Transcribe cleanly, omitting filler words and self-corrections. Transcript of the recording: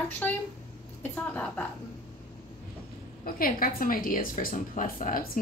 Actually, it's not that bad. Okay, I've got some ideas for some plus ups. I'm